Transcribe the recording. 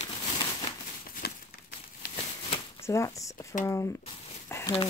So that's from Home.